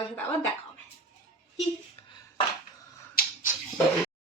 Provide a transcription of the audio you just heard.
সাথে আবার দেখা হবে।